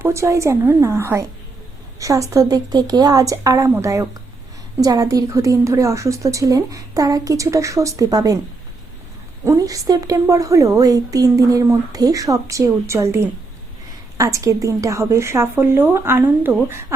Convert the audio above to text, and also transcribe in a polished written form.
অপচয় যেন না হয়। স্বাস্থ্যের দিক থেকে আজ আরামদায়ক। যারা দীর্ঘদিন ধরে অসুস্থ ছিলেন তারা কিছুটা স্বস্তি পাবেন। 19 সেপ্টেম্বর হল এই 3 দিনের মধ্যে সবচেয়ে উজ্জ্বল দিন। আজকের দিনটা হবে সাফল্য, আনন্দ।